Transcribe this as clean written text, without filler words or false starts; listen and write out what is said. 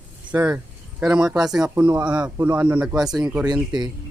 Sir, kanang mga klase nga puno ano nagkuha sa inyong kuryente.